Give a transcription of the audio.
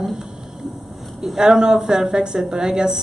I don't know if that affects it, but I guess.